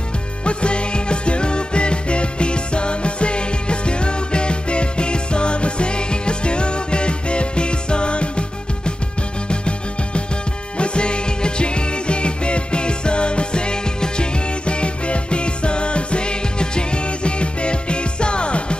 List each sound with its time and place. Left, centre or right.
0.5 s music: left